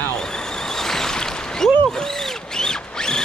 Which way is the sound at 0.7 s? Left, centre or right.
Centre.